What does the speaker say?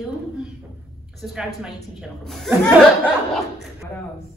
Subscribe to my YouTube channel for more. What else?